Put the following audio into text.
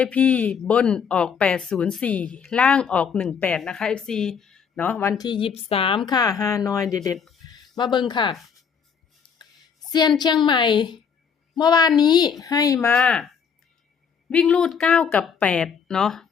VIP บนออก 804 ล่างออก 18 นะคะ FC เนาะวันที่ 23 ค่ะฮานอยเด็ดๆ มาเบิ่งค่ะ เซียนเชียงใหม่ เมื่อวานนี้ให้มา วิ่งลูด 9 กับ 8 เนาะ